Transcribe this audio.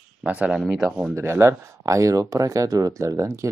Masalan, mitoxondriyalar aerob prokaryotlardan.